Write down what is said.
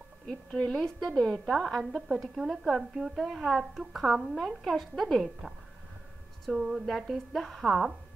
It release the data and the particular computer have to come and catch the data. So that is the hub.